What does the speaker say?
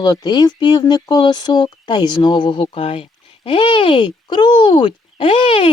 Молотив півник колосок та й знову гукає. Ей, круть, ей!